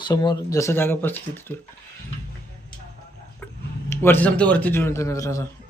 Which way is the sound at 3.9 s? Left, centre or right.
Centre.